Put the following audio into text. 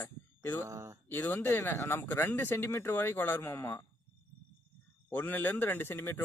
இது வந்து நமக்கு 2 சென்டிமீட்டர் வரைக்கும் வளருமாமா. 1லேருந்து 2 சென்டிமீட்டர்.